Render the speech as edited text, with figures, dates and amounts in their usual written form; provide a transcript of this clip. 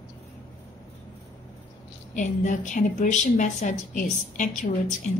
And the calibration method is accurate and